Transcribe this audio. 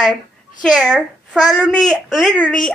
Share, follow me literally.